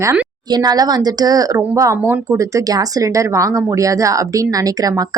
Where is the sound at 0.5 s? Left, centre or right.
Right.